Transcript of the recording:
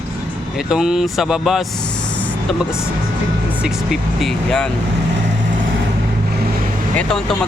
Itong sa baba, 650. Yan. Itong.